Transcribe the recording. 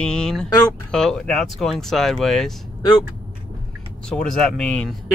Oop. Oh, now it's going sideways. Oop. So what does that mean?